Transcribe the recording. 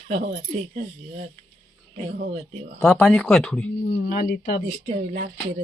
हो ते कशी ते हो ते. ताप आली काय थोडी? आली ताप. दिष्ट लागते.